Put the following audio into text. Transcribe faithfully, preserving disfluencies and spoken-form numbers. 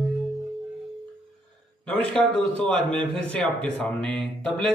नमस्कार दोस्तों, आज मैं फिर से आपके सामने तबले।